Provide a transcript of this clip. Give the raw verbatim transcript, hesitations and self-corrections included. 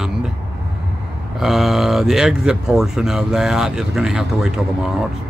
Uh, the exit portion of that is gonna have to wait till tomorrow. It's